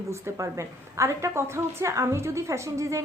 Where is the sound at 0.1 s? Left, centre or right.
Right.